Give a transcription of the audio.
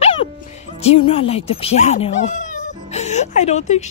Do you not like the piano? I don't think